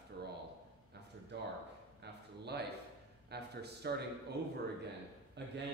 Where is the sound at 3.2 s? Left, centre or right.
Right.